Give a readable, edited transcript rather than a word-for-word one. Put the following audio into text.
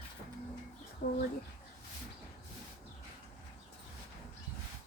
Холоді.